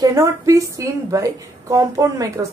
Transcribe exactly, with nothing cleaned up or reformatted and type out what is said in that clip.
Cannot be seen by compound microscope.